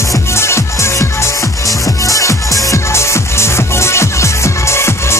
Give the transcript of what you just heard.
(no speech)